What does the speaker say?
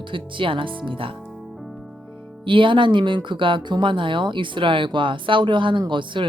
듣지 않았습니다. 이에 하나님은 그가 교만하여 이스라엘과 싸우려 하는 것을